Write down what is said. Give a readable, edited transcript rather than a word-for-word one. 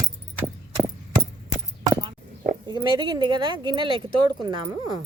ఇక మెదిగింది కదా, గిన్నెలోకి తోడుకుందాము.